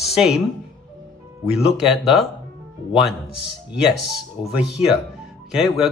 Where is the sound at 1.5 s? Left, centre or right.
Centre.